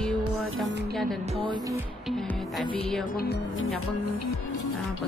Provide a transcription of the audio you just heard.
Trong gia đình thôi, tại vì nhà Vân vẫn.